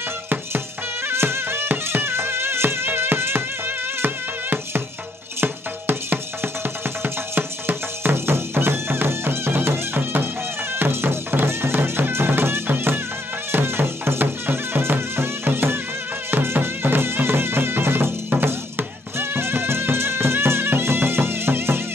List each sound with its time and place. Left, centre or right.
1.0 s music: right